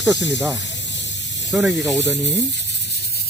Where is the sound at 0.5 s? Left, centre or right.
Left.